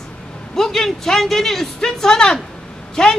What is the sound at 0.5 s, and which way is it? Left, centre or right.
A woman's voice, centre.